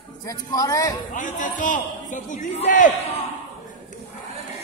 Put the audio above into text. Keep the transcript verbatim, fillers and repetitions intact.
Цецко, аре! Айде, Цецо! Събуди се!